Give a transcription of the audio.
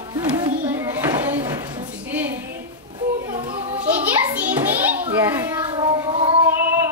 Did you see me? Yeah.